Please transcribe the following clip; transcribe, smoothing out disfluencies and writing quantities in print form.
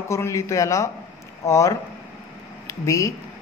करून लिहितो याला, ऑर बी.